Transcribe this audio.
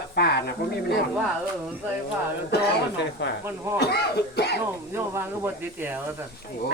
ฟ้าน่ะบ่มีมัน เรียกว่าเออใส่ฟ้าแต่ว่ามันฮ้อนโยมว่าก็บ่ติดแอร์ว่าซั่น